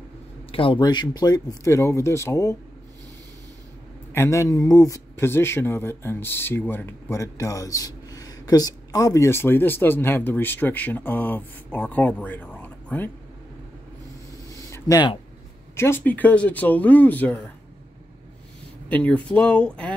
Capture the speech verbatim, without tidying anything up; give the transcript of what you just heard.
Calibration plate will fit over this hole, and then move position of it and see what it, what it does. 'Cause obviously this doesn't have the restriction of our carburetor on it, right? Now, just because it's a loser in your flow